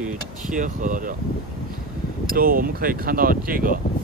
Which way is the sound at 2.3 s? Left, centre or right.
Right.